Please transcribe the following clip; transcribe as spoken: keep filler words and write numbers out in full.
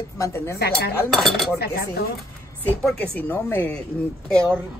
Mantenerme la calma, porque sí, sí, porque si no me peor.